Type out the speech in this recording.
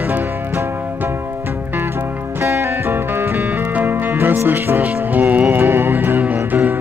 مثل شب‌های منه.